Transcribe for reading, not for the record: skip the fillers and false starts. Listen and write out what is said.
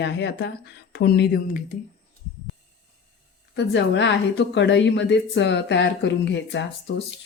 आहे. आता फोडणी देऊन घेते. तर जवळा आहे तो कढईमध्येच तयार करून घ्यायचा असतो.